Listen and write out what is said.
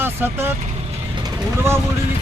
सतत उडवाउडवी.